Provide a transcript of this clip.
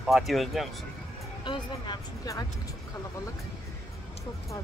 Fatih'i özlüyor musun? Özlemiyorum çünkü artık çok kalabalık. Çok fazla.